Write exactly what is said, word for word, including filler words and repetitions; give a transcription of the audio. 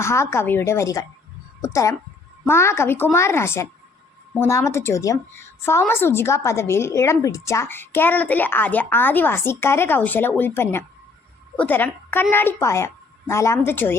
മഹാകവിയുടെ വരികൾ? ഉത്തരം മഹാകവി കുമാരനാശാൻ. മൂന്നാമത്തെ ചോദ്യം, ഭൗമസൂചിക പദവിയിൽ ഇടം പിടിച്ച കേരളത്തിലെ ആദ്യ ആദിവാസി കരകൗശല ഉൽപ്പന്നം? ഉത്തരം കണ്ണാടിപ്പായ. നാലാമത്തെ ചോദ്യം.